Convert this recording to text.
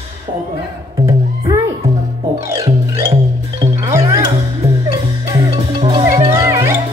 ตบเหรอ ใช่ ตบ เอาละ ช่วยด้วย